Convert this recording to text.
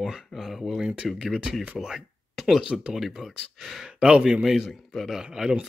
Willing to give it to you for like less than 20 bucks. That would be amazing, but I don't.